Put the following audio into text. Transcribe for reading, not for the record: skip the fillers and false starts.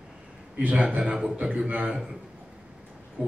isäntänä, mutta kyllä nämä